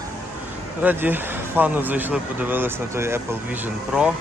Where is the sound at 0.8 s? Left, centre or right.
Centre.